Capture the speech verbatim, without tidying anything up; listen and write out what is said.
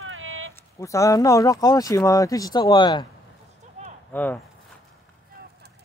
Cú sao nó rất có gì mà chứ chỉ cho ngoài. Ờ.